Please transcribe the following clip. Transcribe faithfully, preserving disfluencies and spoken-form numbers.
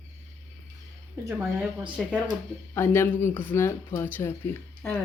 Önce mayayı koy, şeker koydum. Annem bugün kızına poğaça yapıyor. Evet.